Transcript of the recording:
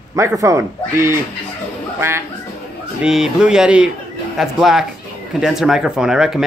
Microphone, the Blue Yeti, that's black condenser microphone. I recommend.